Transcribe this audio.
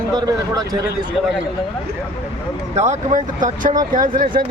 అందరి మీద కూడా చర్యలు తీసుకోవాలి. డాక్యుమెంట్ తక్షణం క్యాన్సిలేషన్.